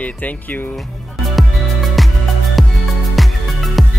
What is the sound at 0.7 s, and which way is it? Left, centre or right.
Music, centre.